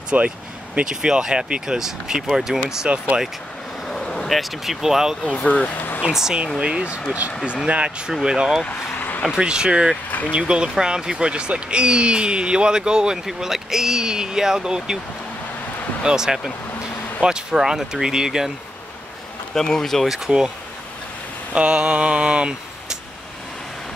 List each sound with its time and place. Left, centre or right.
0.1 s speech: right
0.7 s speech: centre
2.9 s speech: right
3.8 s speech: centre
5.2 s speech: centre
5.9 s speech: centre
8.6 s vehicle: left
9.2 s speech: centre
16.0 s speech: centre
19.5 s speech: centre
20.2 s speech: centre
21.5 s speech: centre